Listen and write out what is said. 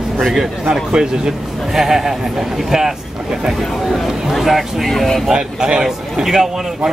Pretty good. It's not a quiz, is it? You passed. Okay, thank you. There's actually multiple choice. You got one of the